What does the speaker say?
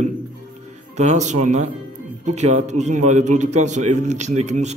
Daha sonra bu kağıt uzun vade durduktan sonra evin içindeki